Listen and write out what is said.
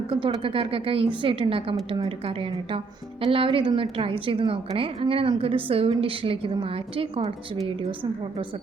തുടക്കക്കാർക്കൊക്കെ easy ആയിട്ട് ഉണ്ടാക്കാൻ പറ്റുന്ന ഒരു കറിയാണ് കേട്ടോ. എല്ലാവരും ഇതൊന്ന് ട്രൈ ചെയ്ത് നോക്കണേ. അങ്ങനെ നമുക്കൊരു സെർവിങ് ഡിഷിലേക്ക് ഇത് മാറ്റി കുറച്ച് വീഡിയോസും ഫോട്ടോസൊക്കെ.